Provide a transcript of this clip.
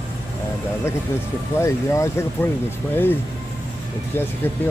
And look at this display. You know, I was looking for the display with Jessica Biel.